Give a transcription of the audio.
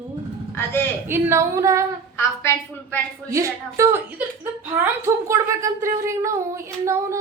ಅದೇ. ಇನ್ನು ಅವನ Half pant, full pant, full. ಎಷ್ಟು ಇದ್ರ ಫಾರ್ಮ್ ತುಂಬ್ಕೊಡ್ಬೇಕಂತ್ರಿ ಅವ್ರಿಗೆ ನಾವು. ಇನ್ನು ಅವನ.